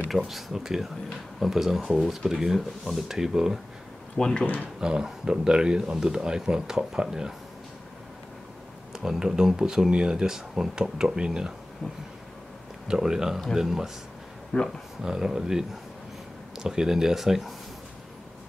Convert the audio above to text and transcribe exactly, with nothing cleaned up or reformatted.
Drops. Okay. One person holds, put again on the table. One drop. Ah, drop directly onto the eye from the top part, yeah. One drop, don't put so near, just on top drop in, yeah. Okay. Drop it, ah, Yeah. Then must Rub. Ah, rub a bit. Okay, then the other side.